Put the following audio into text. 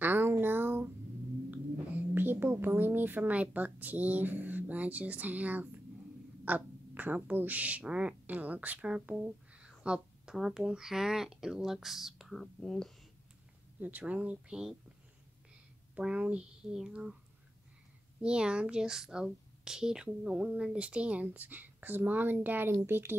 I don't know. People bully me for my buck teeth, but I just have a purple shirt. It looks purple. A purple hat. It looks purple. It's really pink. Brown hair. Yeah, I'm just a kid who no one understands. Because Mom and Dad and Vicky.